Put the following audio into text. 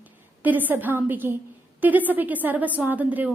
തിരുസഭാംബികെ, തിരുസഭയ്ക്ക് സർവ്വസ്വാതന്ത്ര്യവും.